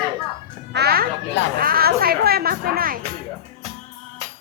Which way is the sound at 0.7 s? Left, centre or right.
Right.